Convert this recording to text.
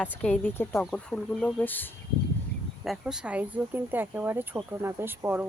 আজকে এইদিকে টগর ফুলগুলো বেশ দেখো, সাইজও কিন্তু একেবারে ছোট না, বেশ বড়।